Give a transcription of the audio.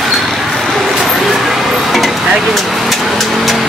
হ্যাঁ, কি বলবো?